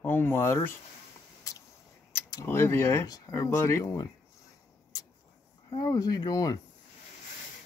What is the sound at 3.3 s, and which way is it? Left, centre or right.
Speech, left.